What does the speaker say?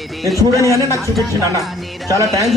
నేను చూడని అని నాకు చూపించింది అన్న. చాలా thanks.